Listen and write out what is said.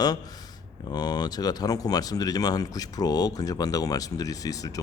제가 단언코 말씀드리지만 한 90% 근접한다고 말씀드릴 수 있을 정도.